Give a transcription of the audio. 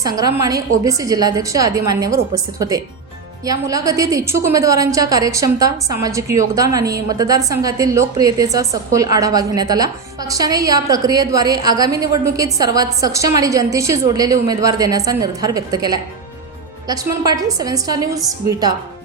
संग्राम Mane, OBC जिल्हाध्यक्ष आदी मान्यवर उपस्थित होते. या मुलाखतीत इच्छुक उमेदवारांच्या कार्यक्षमता, सामाजिक योगदान आणि मतदारसंघातील लोकप्रियतेचा सखोल आढावा घेण्यात आला. पक्षाने या प्रक्रियेद्वारे आगामी निवडणुकीत सर्वात सक्षम आणि जनतेशी जोडलेले उमेदवार देण्याचा निर्धार व्यक्त केला आहे. Laxman Patil, seven star news, विटा.